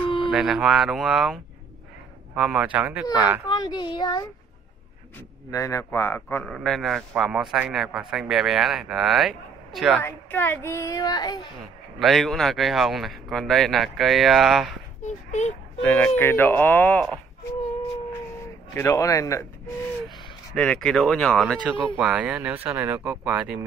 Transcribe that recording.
Đây là hoa đúng không? Hoa màu trắng thì quả. Con gì đấy? Đây là quả con, đây là quả màu xanh này, quả xanh bé bé này, đấy. Chưa? Quả gì vậy? Ừ. Đây cũng là cây hồng này, còn đây là cây đỗ. Cây đỗ này, đây là cây đỗ nhỏ, nó chưa có quả nhá. Nếu sau này nó có quả thì.